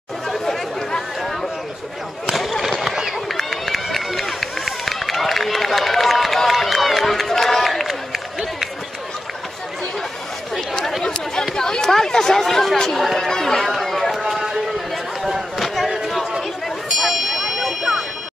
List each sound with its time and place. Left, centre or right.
0.3 s chatter: centre
2.3 s a sound: centre
3.3 s run: centre
11.0 s chatter: centre
12.7 s speech: centre
13.0 s chatter: centre
13.7 s a sound: centre